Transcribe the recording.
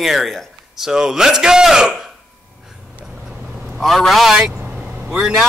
Area. So let's go! All right, we're now